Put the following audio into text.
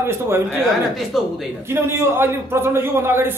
यस्तो भयो भने के गर्ने? त्यस्तो हुँदैन, किनभने यो अहिले प्रचण्ड योभन्दा अगाडि।